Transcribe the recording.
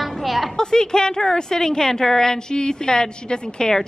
I don't care. Full seat canter or sitting canter, and she said she doesn't care.